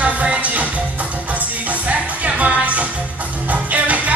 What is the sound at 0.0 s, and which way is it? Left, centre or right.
Music, right.